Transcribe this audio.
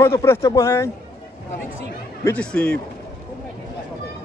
Quanto o preço do teu boné, hein? Tá 25. 25.